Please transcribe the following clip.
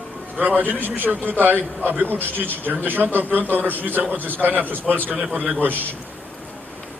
Zgromadziliśmy się tutaj, aby uczcić 95. rocznicę odzyskania przez Polskę niepodległości.